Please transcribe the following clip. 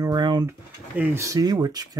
Around AC, which